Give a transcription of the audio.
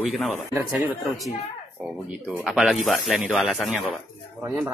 Kenapa, Pak? Kinerjanya udah teruji. Oh begitu. Apalagi, Pak, selain itu alasannya apa, Pak? Orangnya.